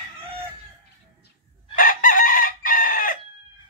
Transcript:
(no speech)